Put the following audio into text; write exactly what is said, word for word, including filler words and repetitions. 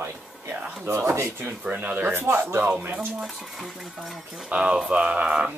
Yeah. So stay tuned for another Let's watch, let, installment let them watch the freaking final kill. of uh,